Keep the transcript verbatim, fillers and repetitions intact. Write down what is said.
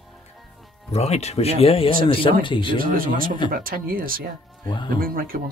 Right, which, yeah, yeah, yeah in the seventies. It was, yeah, it was the last one for about ten years, yeah. Wow. The Moonraker one.